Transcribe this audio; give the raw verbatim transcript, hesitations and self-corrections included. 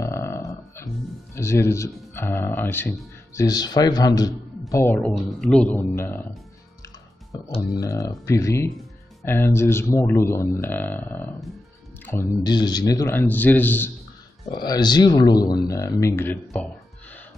There is, uh, I think there is five hundred power on load on, uh, on, uh, P V, and there is more load on, uh, on diesel generator, and there is, uh, zero load on, uh, main grid power.